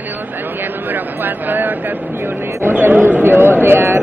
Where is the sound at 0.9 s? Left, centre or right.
Right.